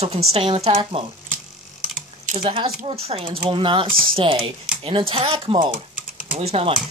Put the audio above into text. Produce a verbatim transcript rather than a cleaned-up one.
So it can stay in attack mode. Because the Hasbro Trans will not stay in attack mode. At least not mine.